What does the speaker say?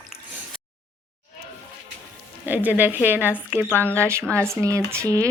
এই যে দেখেন আজকে পাঙ্গাস মাছ নিয়েছি।